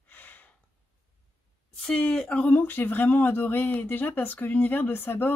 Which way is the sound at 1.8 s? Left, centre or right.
Centre.